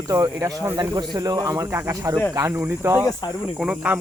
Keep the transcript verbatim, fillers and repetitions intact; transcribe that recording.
তো এটা সন্ধান করছিল আমার কাকা শাহরুখ খান, উনি তো কোনো কাম।